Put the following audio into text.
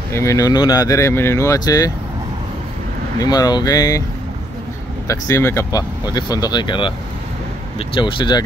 ایمینونو نادر ایمینونو اچے نی ما روگیں تقسیم کپا، وتی فندقی کرا۔ بچہ اوشت جاگہ۔